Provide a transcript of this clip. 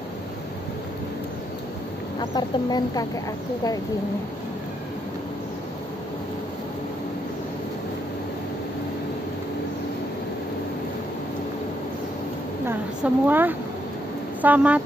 Apartemen kakek aku kayak gini. Nah, semua sama.